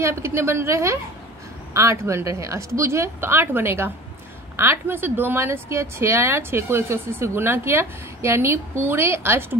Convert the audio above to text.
यहाँ पे कितने बन रहे हैं, 8 बन रहे हैं। अष्टभुज है तो 8 बनेगा। 8 में से 2 माइनस किया 6 आया, 6 को 180 से गुना किया, यानी पूरे